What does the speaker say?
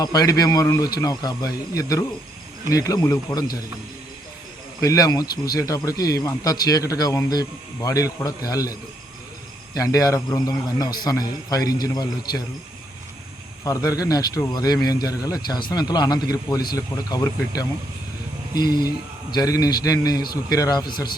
పైడి భీమవరం నుండి వచ్చిన ఒక అబ్బాయి, ఇద్దరు నీటిలో మునిగిపోవడం జరిగింది. వెళ్ళాము, చూసేటప్పటికి అంతా చీకటిగా ఉంది, బాడీలు కూడా తేలలేదు. ఎన్డీఆర్ఎఫ్ బృందం ఇవన్నీ వస్తున్నాయి, ఫైర్ ఇంజిన్ వాళ్ళు వచ్చారు. ఫర్దర్గా నెక్స్ట్ ఉదయం ఏం జరగాలో చేస్తాం. ఇంతలో అనంతగిరి పోలీసులకు కూడా కబురు పెట్టాము. ఈ జరిగిన ఇన్సిడెంట్ని సుపీరియర్ ఆఫీసర్స్.